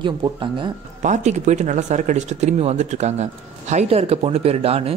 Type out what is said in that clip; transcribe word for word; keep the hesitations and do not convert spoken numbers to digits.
போட்டாங்க. பார்ட்டிக்கு போயிட்டு நல்லா சரக்கு அடிச்சுட்டு திரும்பி வந்துட்டு இருக்காங்க. ஹைட்டா இருக்க பொண்ணு பேர் டானு.